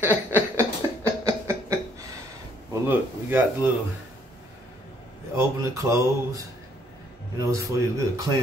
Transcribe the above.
But look, we got the little open and close. You know, it's for your good clean.